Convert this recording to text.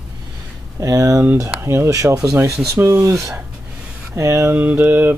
And, you know, the shelf is nice and smooth, and